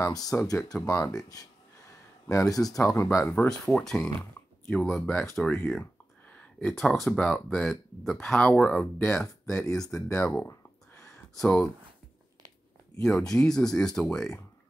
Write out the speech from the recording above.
Subject to bondage. Now, this is talking about in verse 14, give a little backstory here. It talks about that the power of death, that is the devil. So, you know, Jesus is the way.